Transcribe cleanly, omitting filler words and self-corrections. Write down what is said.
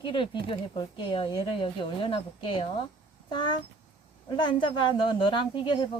크기를 비교해 볼게요. 얘를 여기 올려놔 볼게요. 자, 올라 앉아봐. 너랑 비교해.